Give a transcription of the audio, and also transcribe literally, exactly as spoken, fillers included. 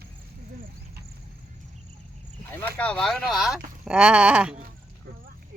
అయ్యక్క బాగున్నావా? ఆ.